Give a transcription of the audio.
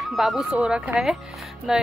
बाबू सो रखा है।